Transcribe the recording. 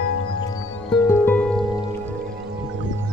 (no speech)